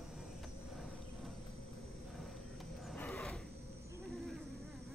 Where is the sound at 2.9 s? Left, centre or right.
Centre.